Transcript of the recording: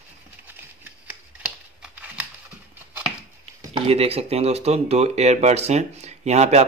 ये देख सकते हैं दोस्तों, दो एयरबड्स हैं। यहाँ पे।